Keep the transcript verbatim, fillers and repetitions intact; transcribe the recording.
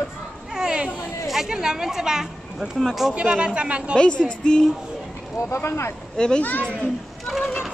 Eh, a ke nna ntse ba Ba tsamaya Ke ba ba tsamayang Ba i sixteen. Oh, ba bangata. Eh, ba i sixteen.